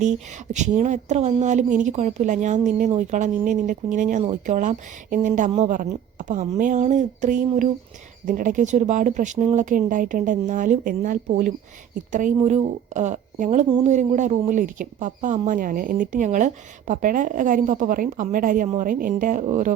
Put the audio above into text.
ക്ഷീണം എത്ര വന്നാലും എനിക്ക് കുഴപ്പമില്ല, ഞാൻ നിന്നെ നോക്കിക്കോളാം, നിന്നെ നിന്റെ കുഞ്ഞിനെ ഞാൻ നോക്കിക്കോളാം എന്നെന്റെ അമ്മ പറഞ്ഞു. അപ്പോൾ അമ്മയാണ് ഇത്രയും ഒരു ഇതിന്റെ ഇടയ്ക്ക് വെച്ച് ഒരുപാട് പ്രശ്നങ്ങളൊക്കെ ഉണ്ടായിട്ടുണ്ട്. എന്നാൽ പോലും ഇത്രയും ഒരു ഞങ്ങൾ മൂന്നുപേരും കൂടെ റൂമിലിരിക്കും, പപ്പ, അമ്മ, ഞാൻ. എന്നിട്ട് ഞങ്ങൾ പപ്പയുടെ കാര്യം പപ്പ പറയും, അമ്മയുടെ കാര്യം അമ്മ പറയും, എന്റെ ഓരോ.